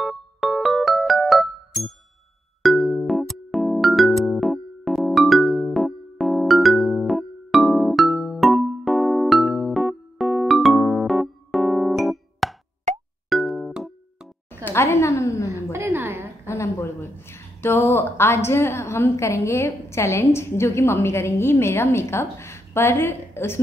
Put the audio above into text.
अरे ना ना ना ना, अरे ना यार, ना ना बोल बोल। तो आज हम करेंगे चैलेंज जो कि मम्मी करेंगी मेरा मेकअप, पर उसमें।